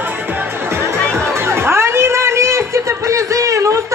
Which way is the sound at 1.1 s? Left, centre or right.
Right.